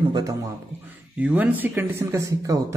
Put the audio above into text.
मैं बताऊंगा आपको। यूएनसी कंडीशन का सिक्का होता।